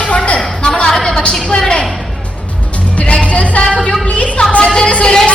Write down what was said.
ഉണ്ട്, നമ്മൾ അറിഞ്ഞു. പക്ഷെ ഇപ്പൊ എവിടെ? Director sir, could you please come on to the stage?